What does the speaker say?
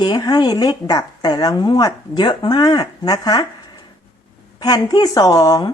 ให้เลขดับแต่ละงวดเยอะมากนะคะ แผ่นที่สอง